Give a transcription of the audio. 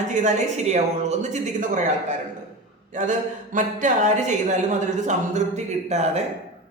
ചെയ്താലേ ശരിയാവുള്ളൂ എന്ന് ചിന്തിക്കുന്ന കുറേ ആൾക്കാരുണ്ട്. അത് മറ്റാര് ചെയ്താലും അതിലൊരു സംതൃപ്തി കിട്ടാതെ.